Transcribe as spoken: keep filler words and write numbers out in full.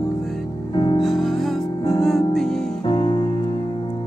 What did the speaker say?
Have my being.